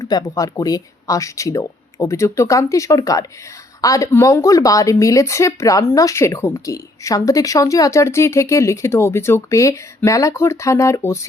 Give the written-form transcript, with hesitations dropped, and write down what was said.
ব্যবহার করে আসছিল অভিযুক্ত কান্তি সরকার। আর মঙ্গলবার মিলেছে প্রাণনাশের হুমকি। সাংবাদিক সঞ্জয় আচার্য থেকে লিখিত অভিযোগ পেয়ে মেলাঘর থানার ওসি।